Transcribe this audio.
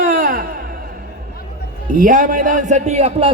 या मैदानासाठी आपला.